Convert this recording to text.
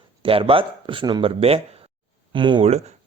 ત્યારબાદ પ્રશ્ન નંબર 2, મૂળ.